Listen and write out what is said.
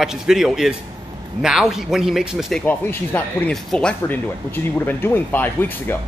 Watch this video is now when he makes a mistake off leash, he's not putting his full effort into it, which he would have been doing 5 weeks ago.